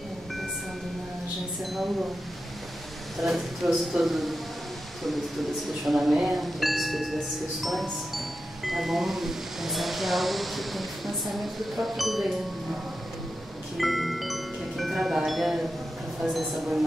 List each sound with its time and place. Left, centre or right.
1.6 s speech: centre
3.2 s speech: centre
5.9 s speech: centre
13.7 s music: centre
16.3 s speech: centre